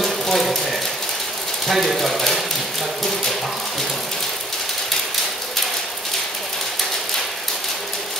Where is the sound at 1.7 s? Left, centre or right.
Centre.